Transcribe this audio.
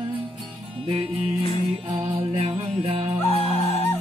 Nü I alangla.